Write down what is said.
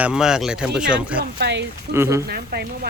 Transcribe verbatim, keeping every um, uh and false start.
ามมากเลยท่านผู้ชมครับ น้ำท่วมไปเพิ่งสูบน้ำไปเมื่อวาน